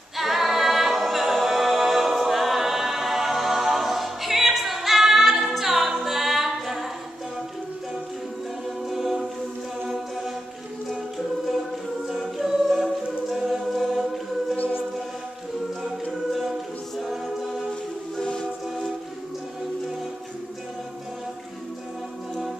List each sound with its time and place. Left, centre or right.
0.2 s a capella: centre
5.9 s music: centre
8.6 s music: centre
12.1 s choir: centre
16.1 s choir: centre
18.2 s music: left